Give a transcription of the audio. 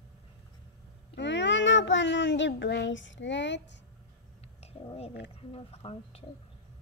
I want to put on the bracelet. Okay, wait, they're kind of hard to.